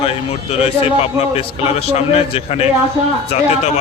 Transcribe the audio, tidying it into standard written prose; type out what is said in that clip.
এই মুহূর্তে রয়েছে পাবনা প্রেস ক্লাবের সামনে, যেখানে জাতীয়তাবাদী।